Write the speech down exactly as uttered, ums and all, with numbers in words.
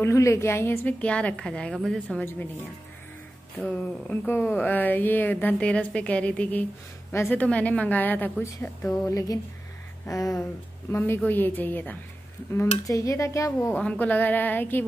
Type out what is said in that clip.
कोल्हू लेके आई हैं, इसमें क्या रखा जाएगा मुझे समझ में नहीं आया। तो उनको ये धनतेरस पे कह रही थी कि वैसे तो मैंने मंगाया था कुछ तो, लेकिन आ, मम्मी को ये चाहिए था। चाहिए था क्या, वो हमको लगा रहा है कि।